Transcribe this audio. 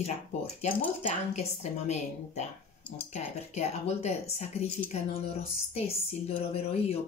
I rapporti, a volte anche estremamente, ok? Perché a volte sacrificano loro stessi, il loro vero io.